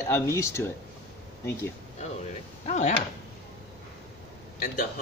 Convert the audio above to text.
I'm used to it. Thank you. Oh, really? Oh, yeah. And the